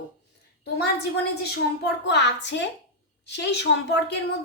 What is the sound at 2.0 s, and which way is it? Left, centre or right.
A woman's voice, left.